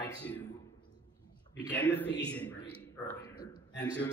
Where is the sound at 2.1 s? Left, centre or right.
Left.